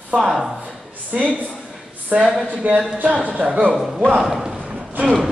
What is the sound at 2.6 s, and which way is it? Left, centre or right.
A man's voice, right.